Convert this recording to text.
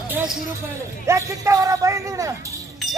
கிட்ட வர பயந்துன்னு.